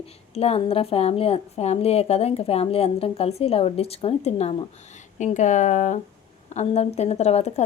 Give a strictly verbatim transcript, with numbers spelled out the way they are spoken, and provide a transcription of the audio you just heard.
ఇలా అందరం ఫ్యామిలీ ఫ్యామిలీయే కదా, ఇంకా ఫ్యామిలీ అందరం కలిసి ఇలా వడ్డించుకొని తిన్నాము. ఇంకా అందరం తిన్న తర్వాత.